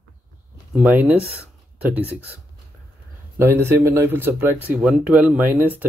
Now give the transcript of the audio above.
minus 36. Now in the same way, now if you subtract, see 112 minus